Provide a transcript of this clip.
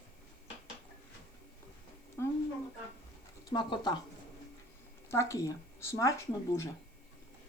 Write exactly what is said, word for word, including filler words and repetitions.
М, Смакота. Так і є. Смачно дуже.